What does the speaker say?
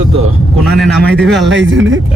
তো কোনানে নামাই দেবে আল্লাহ জানে।